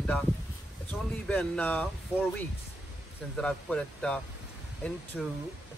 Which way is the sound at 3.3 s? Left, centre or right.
Centre.